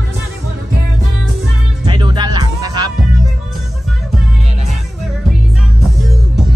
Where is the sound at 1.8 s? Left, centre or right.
Centre.